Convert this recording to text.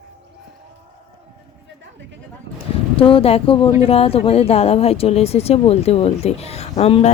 তো দেখো বন্ধুরা, তোমাদের দাদাভাই চলে এসেছে বলতে বলতে আমরা।